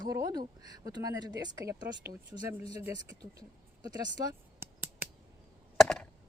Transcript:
Городу, от у мене редиска, я просто цю землю з редиски тут потрясла.